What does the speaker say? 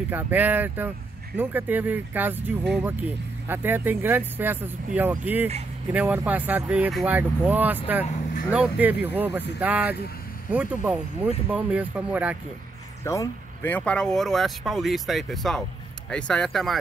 Fica aberta, nunca teve caso de roubo aqui. Até tem grandes festas do peão aqui, que nem o ano passado veio Eduardo Costa, não teve roubo a cidade. Muito bom mesmo para morar aqui. Então, venham para o Ouroeste Paulista aí, pessoal. É isso aí, até mais.